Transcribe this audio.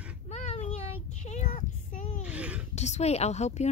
Mommy, I can't see. Just wait, I'll help you.